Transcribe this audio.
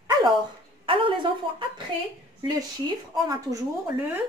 Alors les enfants, après le chiffre, on a toujours le